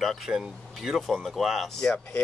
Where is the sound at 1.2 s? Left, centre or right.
Centre.